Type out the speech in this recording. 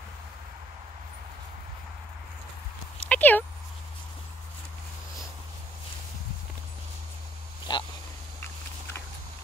Akio. Bra.